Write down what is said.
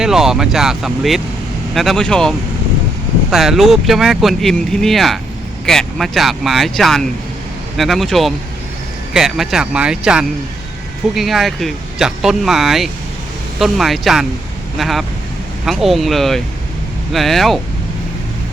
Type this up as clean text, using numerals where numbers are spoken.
หล่อมาจากสำริดนะท่านผู้ชม แต่รูปเจ้าแม่กวนอิมที่เนี่ย แกะมาจากไม้จันทร์นะท่านผู้ชม แกะมาจากไม้จันทร์พูดง่ายๆคือจากต้นไม้ ต้นไม้จันทร์นะครับ ทั้งองค์เลย แล้ว